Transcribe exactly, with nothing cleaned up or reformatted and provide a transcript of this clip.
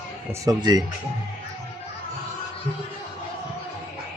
সবজি।